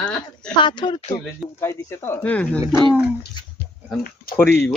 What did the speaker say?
পাথর তো। উঠাই দিছে তো। এখন খড়ি।